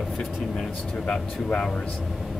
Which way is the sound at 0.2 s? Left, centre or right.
Centre.